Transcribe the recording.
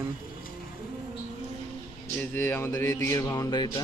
এই যে আমাদের এই দিকের বাউন্ডারিটা।